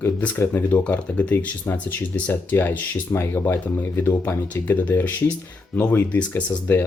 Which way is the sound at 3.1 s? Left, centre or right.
Left.